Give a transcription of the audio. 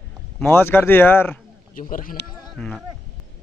मौज कर दी यार। जूम कर रखे ना।